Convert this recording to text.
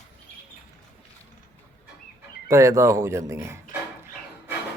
پیدا ہو جاندیاں۔